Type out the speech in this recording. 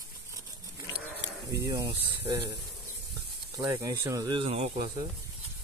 Videomiz qilayotgan ishimiz o'zini oqlasa.